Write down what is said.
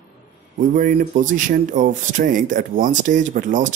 We were in a position of strength at one stage but lost